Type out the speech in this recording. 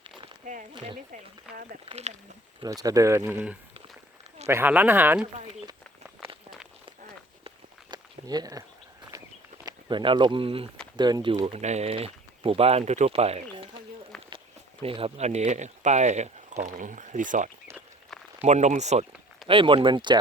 แค่ทำไมไม่ใส่รองเท้าแบบที่มัน เราจะเดินไปหาร้านอาหาร สบายดี นี่เหมือนอารมณ์เดินอยู่ในหมู่บ้านทั่วๆไป โอ้โหเขาเยอะ นี่ครับ อันนี้ป้ายของรีสอร์ทมนนมสด เอ้ยมนเมืองแจ่ม